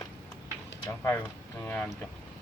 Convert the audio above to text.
ดังไฟงานจ้ะ